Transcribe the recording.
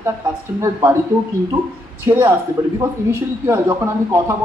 তার কাস্টমারের বাড়িতেও কিন্তু ছেড়ে আসতে পারি। Because initially কী হয়, যখন আমি কথা